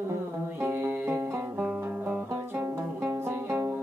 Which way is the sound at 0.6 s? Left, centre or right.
Right.